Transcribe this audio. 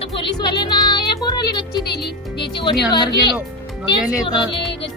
तर पोलीसवाल्यांना या पोराला गच्ची दिली, ज्याचे वडील मी अंदर वारले गेलो तेच बघायले तर पोराले.